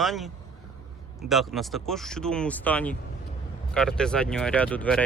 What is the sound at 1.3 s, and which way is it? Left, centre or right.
Speech, centre.